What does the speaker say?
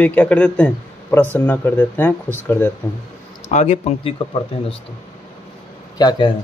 क्या कर देते हैं? प्रसन्न कर देते हैं, खुश कर देते हैं। आगे पंक्ति को पढ़ते हैं दोस्तों, क्या कह रहे हैं।